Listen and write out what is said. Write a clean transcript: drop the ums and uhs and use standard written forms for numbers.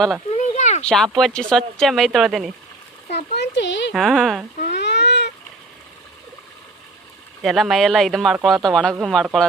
Shampoo ಹಚ್ಚಿ ಸ್ವಚ್ಛ ಮೈ ತೊಳ್ದೀನಿ. ಹಾಂ, ಎಲ್ಲ ಮೈಯೆಲ್ಲ ಇದು ಮಾಡ್ಕೊಳತ್ತ, ಒಣಗ ಮಾಡ್ಕೊಳತ್ತ.